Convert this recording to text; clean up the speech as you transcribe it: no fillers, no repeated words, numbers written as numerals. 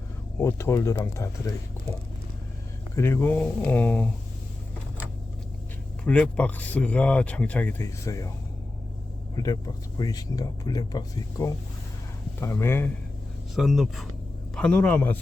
Auto hold랑 다 들어있고, 그리고 블랙박스가 장착이 되어 있어요. 블랙박스 보이신가? 블랙박스 있고, 그다음에 선루프, 파노라마.